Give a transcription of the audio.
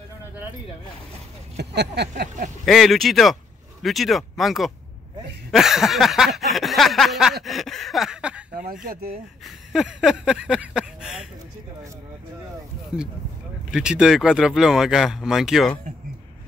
Luchito, Luchito, manco. La manqueaste, Luchito de cuatro plomos acá, manqueó.